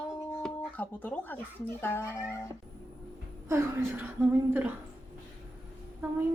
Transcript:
가보도록 하겠습니다. 아이고 힘들어. 너무 힘들어. 너무 힘들어.